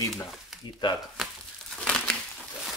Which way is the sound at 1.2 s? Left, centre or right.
Centre.